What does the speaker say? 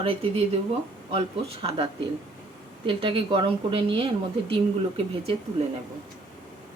কড়াইতে দিয়ে দেবো অল্প সাদা তেল। তেলটাকে গরম করে নিয়ে এর মধ্যে ডিমগুলোকে ভেজে তুলে নেব।